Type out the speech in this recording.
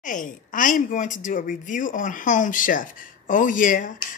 Hey, I am going to do a review on Home Chef. Oh yeah,